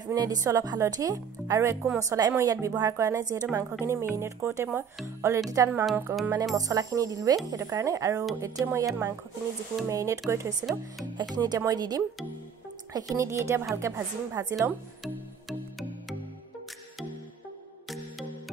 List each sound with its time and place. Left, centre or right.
0.1 s speech: centre
10.6 s speech: centre
11.3 s speech: centre